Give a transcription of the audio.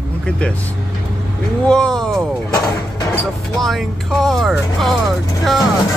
Look at this. Whoa! It's a flying car. Oh, God.